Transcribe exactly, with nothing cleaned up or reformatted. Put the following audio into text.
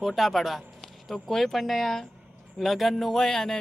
ફોટા પાડવા. તો કોઈ પણ અહીંયા લગ્નનું હોય અને.